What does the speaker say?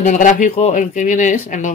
En el gráfico el que viene es el